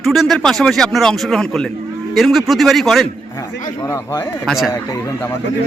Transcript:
স্টুডেন্টদের পাশাপাশি আপনারা অংশগ্রহণ করলেন, এরকম কি প্রতিবারই করেন? হ্যাঁ, করা হয়। আচ্ছা। একটা ইভেন্ট আমাদের।